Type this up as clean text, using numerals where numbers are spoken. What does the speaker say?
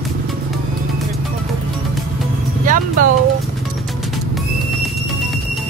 Jumbo.